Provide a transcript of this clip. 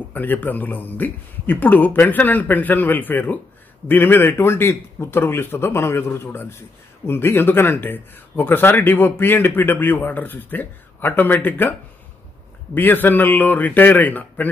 అని చెప్పి అందులో ఉంది. ఇప్పుడు pension and pension welfare దీని మీద ఎటువంటి ఉత్తర్వులు ఇస్తుందో మనం ఎదురు చూడాల్సి ఉంది. ఎందుకనంటే ఒకసారి DOP and PW orders ఇస్తే ఆటోమేటిక్గా బిఎస్ఎన్ఎల్లో రిటైర్ అయిన